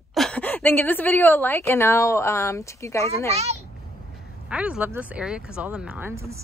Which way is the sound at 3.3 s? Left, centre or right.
Right.